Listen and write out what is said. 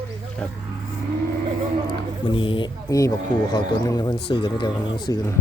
ครับ มื้อนี้มีบักผู้เขาตัวหนึ่ง เพิ่นซื้อกันไปแล้ว เพิ่นซื้อกัน